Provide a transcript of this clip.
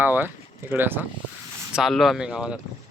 गाव आहे इकडे, असा चाललो आम्ही गावात आता.